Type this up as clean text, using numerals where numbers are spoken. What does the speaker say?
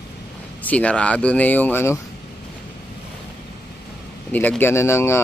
Sinarado na yung ano, nilagyan na ng